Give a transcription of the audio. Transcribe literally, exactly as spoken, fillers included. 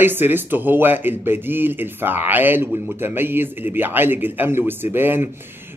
سيريستو هو البديل الفعال والمتميز اللي بيعالج القمل والسبان.